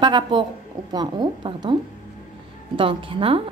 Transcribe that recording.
Par rapport au point O, pardon. Donc هنا.